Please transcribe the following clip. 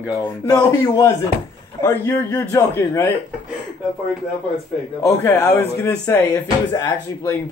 Go. No, he wasn't. You're joking, right? That part's fake. Okay, I was gonna say if he was actually playing.